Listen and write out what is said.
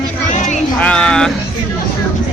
อ่า